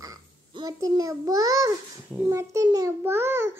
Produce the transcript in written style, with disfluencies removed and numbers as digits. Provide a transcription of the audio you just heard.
ମତେ ନେବ, ମତେ ନେବ।